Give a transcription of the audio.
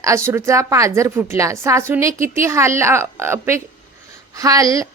अश्रूचा पाझर फुटला. सासूने किती हाल.